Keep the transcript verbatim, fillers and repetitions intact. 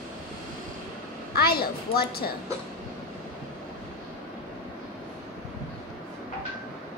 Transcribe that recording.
I love water.